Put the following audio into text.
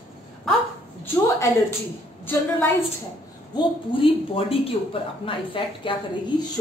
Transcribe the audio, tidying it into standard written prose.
अब जो allergy generalised है वो पूरी बॉडी के ऊपर अपना इफेक्ट क्या करेगी?